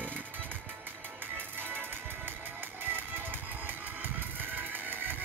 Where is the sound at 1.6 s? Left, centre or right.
Right.